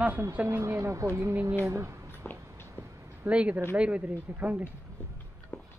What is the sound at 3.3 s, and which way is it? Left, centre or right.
Speech, right.